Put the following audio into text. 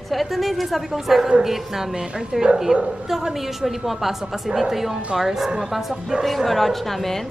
So, ito na yung sinasabi kong second gate namin, or third gate. Dito kami usually pumapasok kasi dito yung cars pumapasok. Dito yung garage namin.